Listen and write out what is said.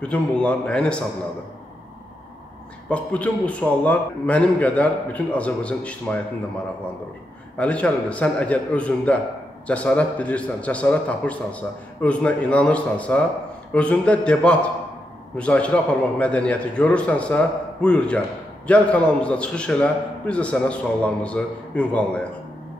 Bütün bunlar nəyin hesabınadır? Bax, bütün bu suallar mənim qədər bütün Azərbaycan ictimaiyyətini də maraqlandırır. Əli Kərimli, sən əgər özündə cəsarət bilirsən, cəsarət tapırsansa, özünə inanırsansa, özündə debat, müzakirə aparmaq mədəniyyəti görürsənsə, buyur gəl. Gəl kanalımızda çıxış elə, biz də sənə suallarımızı ünvanlayaq.